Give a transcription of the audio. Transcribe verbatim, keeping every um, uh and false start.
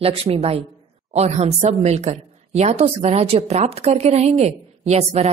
लक्ष्मीबाई और हम सब मिलकर या तो स्वराज्य प्राप्त करके रहेंगे या स्वराज्य।